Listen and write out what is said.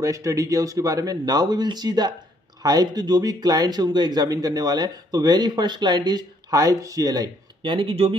पूरा स्टडी किया उसके बारे में। Now we will see the Hive के जो भी क्लाइंट्स हैं उनको एग्जामिन करने वाले हैं। तो very first client is Hive CLI, यानी कि जो भी